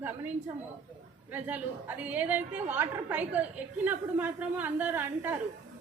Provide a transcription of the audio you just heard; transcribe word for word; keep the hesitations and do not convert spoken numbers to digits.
గమనించము ప్రజలు. అది ఏదైతే వాటర్ పైకి ఎక్కినప్పుడు మాత్రము అందరూ అంటారు.